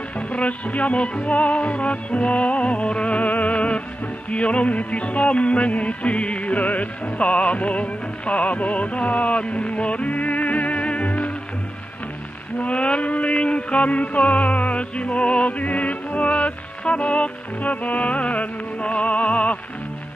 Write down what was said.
Restiamo cuore a cuore, io non ti so mentire, t'amo, t'amo da morir. Nell'incantesimo di questa notte bella.